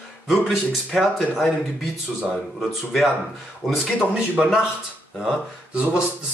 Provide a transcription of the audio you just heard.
Wirklich Experte in einem Gebiet zu sein oder zu werden. Und es geht auch nicht über Nacht. Ja? Sowas, das